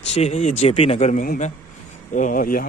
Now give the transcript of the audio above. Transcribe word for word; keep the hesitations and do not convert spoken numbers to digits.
अच्छी है। ये जेपी नगर में हूँ मैं और यहाँ।